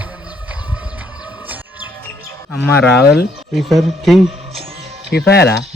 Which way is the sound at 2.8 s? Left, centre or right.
Left.